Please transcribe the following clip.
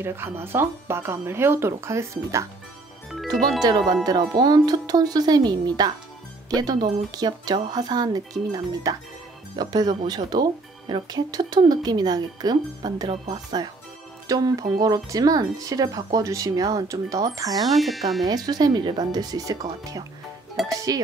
감아서 마감을 해오도록 하겠습니다. 두 번째로 만들어본 투톤 수세미입니다. 얘도 너무 귀엽죠? 화사한 느낌이 납니다. 옆에서 보셔도 이렇게 투톤 느낌이 나게끔 만들어 보았어요. 좀 번거롭지만 실을 바꿔주시면 좀 더 다양한 색감의 수세미를 만들 수 있을 것 같아요. 역시.